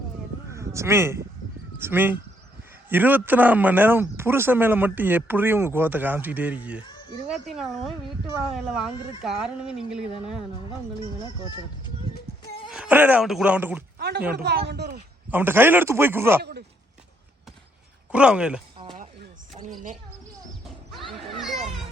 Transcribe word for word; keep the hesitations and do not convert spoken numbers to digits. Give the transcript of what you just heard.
சுமி, சுமி, இருபத்தி நாலு மணி நேரம் புருஷன் மேலே மட்டும் எப்படி உங்க கோவத்தை காமிச்சிக்கிட்டே இருக்கீங்க? இருபத்தி நாலு மணி வீட்டு வேலை வாங்குறதுக்கு காரணமே நீங்களுக்கு தானே. அதனால தான் உங்களுக்கு மேலே கோச்சம். அடே அடே, அவன்கிட்ட கொடு, அவன்கிட்ட கொடு. அவன்கிட்ட கொடுப்பா, அவன்கிட்ட ஒரு அவன்கிட்ட கையில் எடுத்து போய் குடுறா, குடுறா அவன் கையில். அவ்வளோதான். சனி என்ன. கொண்டு வர.